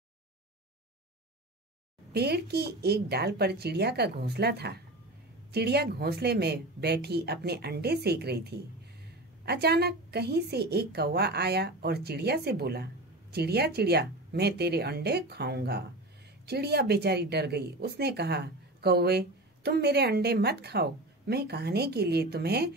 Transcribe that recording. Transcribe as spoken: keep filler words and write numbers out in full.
पेड़ की एक डाल पर चिड़िया का घोंसला था। चिड़िया घोंसले में बैठी अपने अंडे सेक रही थी। अचानक कहीं से एक कौवा आया और चिड़िया से बोला, चिड़िया चिड़िया मैं तेरे अंडे खाऊंगा। चिड़िया बेचारी डर गई। उसने कहा, कौवे तुम मेरे अंडे मत खाओ, मैं खाने के लिए तुम्हें।